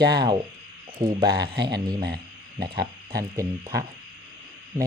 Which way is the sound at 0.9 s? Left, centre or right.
Centre.